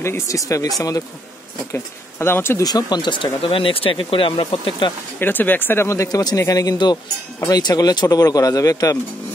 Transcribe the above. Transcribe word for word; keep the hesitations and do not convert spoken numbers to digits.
Stitch ফ্যাব্রিক্সের মধ্যে। ওকে, আর দাম হচ্ছে দুশো পঞ্চাশ টাকা। তবে নেক্সট এক এক করে আমরা প্রত্যেকটা, এটা হচ্ছে ব্যাক সাইড, আপনারা দেখতে পাচ্ছেন এখানে কিন্তু আপনার ইচ্ছা করলে ছোট বড় করা যাবে একটা।